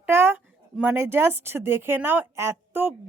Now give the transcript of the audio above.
মানে জাস্ট দেখে নাও, এত।